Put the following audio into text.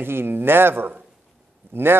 He never, never.